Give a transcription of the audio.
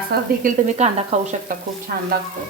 असाच देखील तुम्ही कांदा खाऊ शकता, खूप छान लागतो.